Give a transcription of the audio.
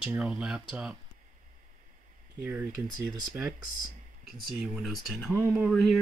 Year-old laptop. Here you can see the specs. You can see Windows 10 Home over here.